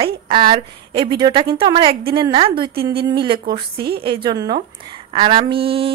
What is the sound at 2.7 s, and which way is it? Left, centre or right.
Speech, right.